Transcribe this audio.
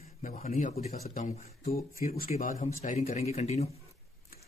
मैं वहाँ नहीं आपको दिखा सकता हूँ। तो फिर उसके बाद हम स्टायरिंग करेंगे कंटिन्यू।